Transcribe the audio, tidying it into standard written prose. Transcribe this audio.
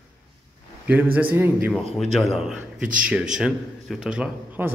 Bu yerimizda esa yangi дымоход joylari, вытяжка uchun, yurtdoshlar.